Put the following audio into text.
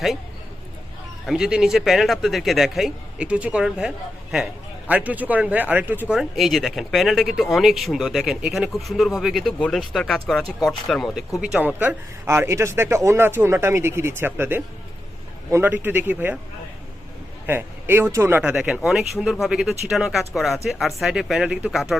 দেখাই, আমি যদি নিচের প্যানেলটা আপনাদেরকে দেখাই, একটু উঁচু করেন ভাইয়া, হ্যাঁ আরেকটু উঁচু করেন ভাইয়া, আরেকটু উঁচু করেন। এই যে দেখেন প্যানেলটা কিন্তু অনেক সুন্দর, দেখেন এখানে খুব সুন্দরভাবে কিন্তু গোল্ডেন সুতার কাজ করা আছে কট সুতার মধ্যে, খুবই চমৎকার। আর এটার সাথে একটা ওড়না আছে, ওড়নাটা আমি দেখিয়ে দিচ্ছি আপনাদের। ওড়নাটা একটু দেখি ভাইয়া। হ্যাঁ, এই হচ্ছে ওড়নাটা, দেখেন অনেক সুন্দরভাবে কিন্তু ছিটানো কাজ করা আছে। আর সাইডের প্যানেলটা কিন্তু কাটার।